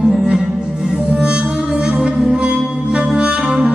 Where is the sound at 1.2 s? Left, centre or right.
Right.